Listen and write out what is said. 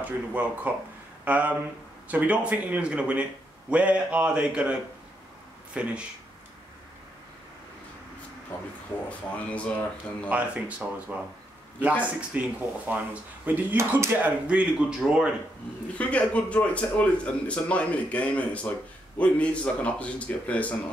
During the World Cup. So we don't think England's going to win it. Where are they going to finish? Probably quarterfinals, I reckon. Like, I think so as well. Last 16 quarterfinals. But you could get a really good draw in it. You could get a good draw. It's a 90-minute game, and it's like, what it needs is like an opposition to get a player sent.